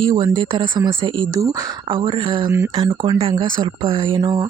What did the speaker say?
ಒಂದೇ ಥರ ಸಮಸ್ಯೆ ಇದ್ದು ಅವ್ರು ಅಂದ್ಕೊಂಡಂಗೆ ಸ್ವಲ್ಪ ಏನೋ.